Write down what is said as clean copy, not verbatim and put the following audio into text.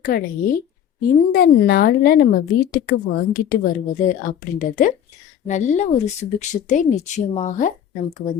இந்த நாளில் நம்ம வீட்டுக்கு வாங்கிட்டு வருவது அப்படின்றது நல்ல ஒரு சுபிக்ஷத்தை நிச்சயமாக நமக்கு.